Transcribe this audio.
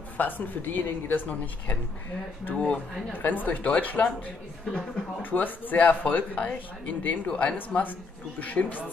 Fassen für diejenigen, die das noch nicht kennen. Du rennst durch Deutschland, tourst sehr erfolgreich, indem du eines machst, du beschimpfst.